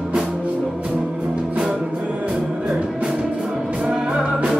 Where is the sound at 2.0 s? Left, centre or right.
Right; by 4.2 s centre.